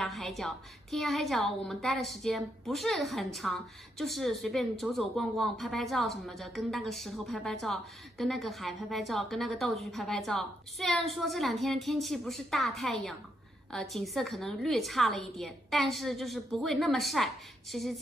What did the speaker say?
海角。天涯海角我们待的时间不是很长，就是随便走走逛逛、拍拍照什么的，跟那个石头拍拍照，跟那个海拍拍照，跟那个道具拍拍照。虽然说这两天的天气不是大太阳，景色可能略差了一点，但是就是不会那么晒。其实。